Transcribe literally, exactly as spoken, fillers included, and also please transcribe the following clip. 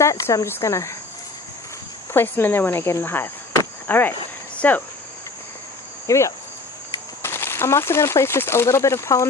Set, so I'm just gonna place them in there when I get in the hive. All right, so here we go. I'm also gonna place just a little bit of pollen.